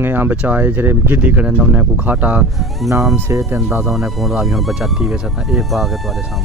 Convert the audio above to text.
امب چائے جیڑھے گھدی کھڑے ہن، انہیں کوں گھاٹا نام سے تے اندازہ انہیں کوں ہݨ بچت تھی ویسے۔ تاں اے باغ ہے تہاݙے سامݨے۔